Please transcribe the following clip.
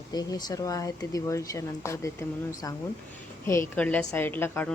ते हे सर्व आहे ते दिवाळीच्या नंतर देते म्हणून सांगून हे इकडल्या साईडला काढून.